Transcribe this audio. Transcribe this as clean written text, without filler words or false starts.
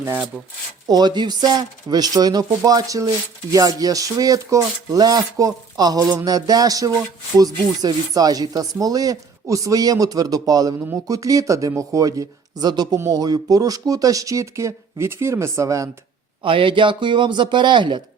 Небо. От і все, ви щойно побачили, як я швидко, легко, а головне дешево позбувся від сажі та смоли у своєму твердопаливному котлі та димоході за допомогою порошку та щітки від фірми Савент. А я дякую вам за перегляд.